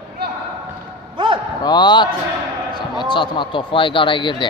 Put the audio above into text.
Murad. Samet çatmadı, top Vayqara girdi.